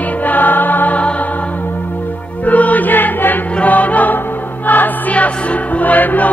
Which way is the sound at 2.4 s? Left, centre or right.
Left.